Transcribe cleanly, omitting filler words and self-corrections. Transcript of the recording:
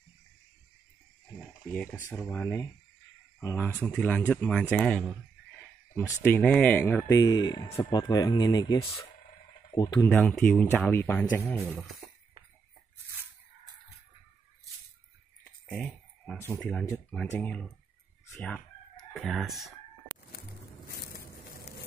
Nah, piye keseruane? Langsung dilanjut mancing ae, Lur. Mestine ngerti spot koyo ngene iki kudu ndang diuncali pancing ae, Lur. Oke, langsung dilanjut mancingnya, Lur. Siap, gas.